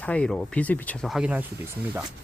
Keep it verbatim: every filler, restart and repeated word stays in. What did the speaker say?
사이로 빛을 비춰서 확인할 수도 있습니다.